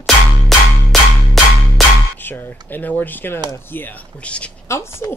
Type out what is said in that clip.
Sure. And then we're just gonna... Yeah. We're just gonna... I'm so